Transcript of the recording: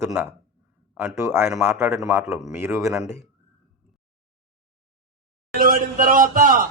అంటూ ఆయన మాట్లాడిన మాటలు మీరు వినండి. నిలబడిన తర్వాత.